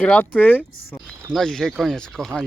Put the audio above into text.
Graty. Na dzisiaj koniec, kochani.